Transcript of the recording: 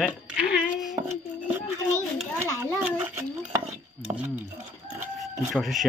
Đi cho xe.